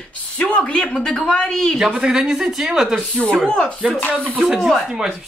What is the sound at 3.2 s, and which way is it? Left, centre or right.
Speech, centre.